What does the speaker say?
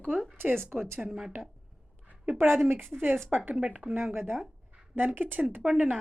చేసుకోవచ్చు అనమాట. ఇప్పుడు అది మిక్సీ చేసి పక్కన పెట్టుకున్నాం కదా, దానికి చింతపండు.